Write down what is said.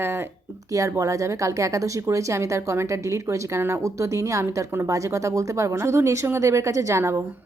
কি আর বলা যাবে। কালকে একাদশী করেছি, আমি তার কমেন্টটা ডিলিট করেছি, কেননা উত্তর দিইনি, আমি তার কোনো বাজে কথা বলতে পারবো না, শুধু নৃসিংহদেবের কাছে জানাবো।